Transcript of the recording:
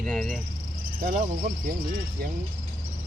แน่เด้ แต่แล้วบางคนเสียงหนีเสียง